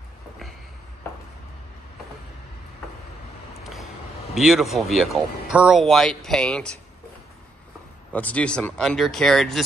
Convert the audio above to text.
Beautiful vehicle. Pearl white paint. Let's do some undercarriage.